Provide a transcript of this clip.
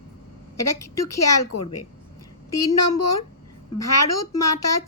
এটা একটু খেয়াল করবে। 3 নম্বর, ভারত মাতা।